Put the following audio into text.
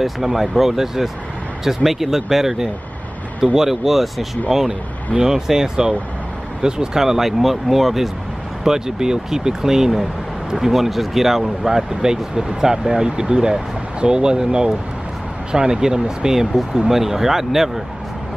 And I'm like, bro, let's just make it look better than what it was since you own it. You know what I'm saying? So this was kind of like more of his budget bill, keep it clean, and if you want to just get out and ride to Vegas with the top down, you could do that. So it wasn't no trying to get him to spend buku money on here. I never.